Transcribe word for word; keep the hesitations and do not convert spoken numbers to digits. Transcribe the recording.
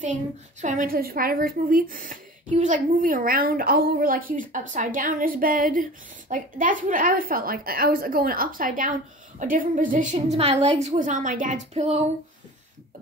Thing, Spider-Man to the Spider-Verse movie. He was like moving around all over, like he was upside down in his bed. Like that's what I felt like. I was going upside down, different positions. My legs was on my dad's pillow.